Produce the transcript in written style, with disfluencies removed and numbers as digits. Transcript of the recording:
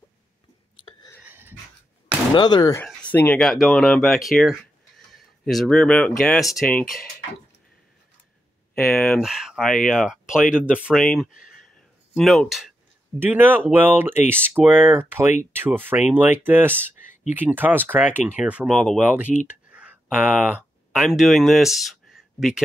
Another thing I got going on back here is a rear mount gas tank, and I plated the frame. Note, do not weld a square plate to a frame like this. You can cause cracking here from all the weld heat. I'm doing this because